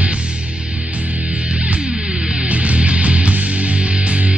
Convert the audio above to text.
(no speech)